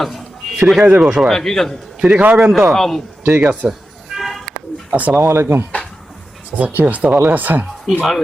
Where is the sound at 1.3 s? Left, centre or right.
Centre.